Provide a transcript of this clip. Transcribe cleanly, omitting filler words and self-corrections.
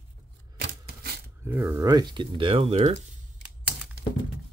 All right, getting down there.